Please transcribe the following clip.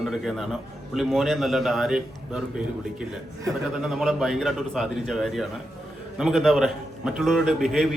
എന്നാണ്. പുള്ളി മോനെ എന്നല്ലാണ്ട് ആരെയും വേറെ പേര് വിളിക്കില്ല. അതൊക്കെ തന്നെ നമ്മളെ ഭയങ്കരമായിട്ടൊരു സ്വാധീനിച്ച കാര്യമാണ്. നമുക്കെന്താ പറയുക, മറ്റുള്ളവരോട് ബിഹേവ്.